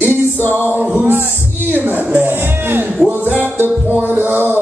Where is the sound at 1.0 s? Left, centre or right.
Right.